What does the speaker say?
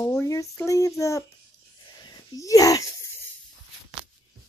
Roll your sleeves up. Yes!